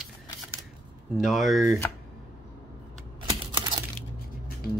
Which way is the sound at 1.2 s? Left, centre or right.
Centre.